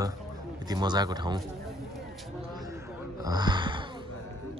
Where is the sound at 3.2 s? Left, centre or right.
Centre.